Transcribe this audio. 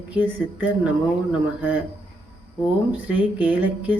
சித்தர் நமோ நமக. ஓம் ஸ்ரீ கேளக்கிய.